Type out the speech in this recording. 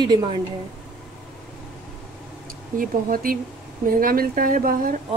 Demand है। ये बहुत ही महंगा मिलता है बाहर।